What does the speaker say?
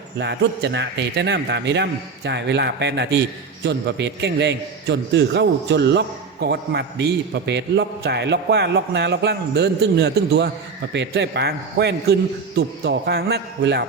ล่าสุดชนะเตะสนามท่ามิหรำ ใช้เวลา 8 นาที ชนประเภทแข็งแรง ชนถือเข่า ชนล็อก กอดมัดดี ประเภทล็อกซ้ายล็อกขวา ล็อกหน้าล็อกหลัง เดินถึงเนื้อถึงตัว ประเภทสายป่าน แขวนขึ้น ทุบต่อข้างหนัก เวลา